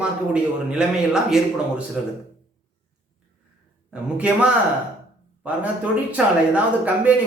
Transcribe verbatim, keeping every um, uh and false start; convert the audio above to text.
பார்க்கக்கூடிய ஒரு நிலைமையெல்லாம் ஏற்படும் ஒரு சிலருக்கு. முக்கியமாக பாருங்க, தொழிற்சாலை ஏதாவது கம்பெனி.